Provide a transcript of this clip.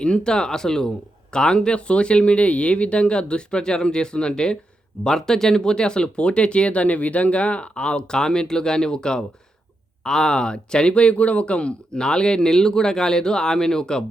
ఇంత అసలు Congress social media ఏ విధంగా దుష్ప్రచారం చేస్తుందంటే, భర్త చనిపోతే అసలు పోటే చేయదనే విధంగా ఆ కామెంట్లు కానీ, ఒక ఆ చనిపోయి కూడా ఒక 4-5 నెలలు కూడా కాలేదు, ఆమెను ఒక.